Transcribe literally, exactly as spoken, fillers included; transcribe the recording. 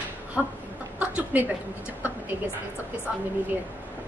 हफ्ते तब तक चुप नहीं बैठूंगी जब तक मैं तेरी असलियत सबके सामने नहीं ले आई।